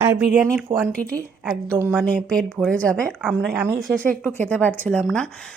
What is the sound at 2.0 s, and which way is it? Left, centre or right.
A woman's voice, centre.